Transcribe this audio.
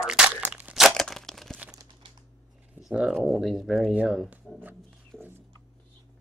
He's not old, he's very young.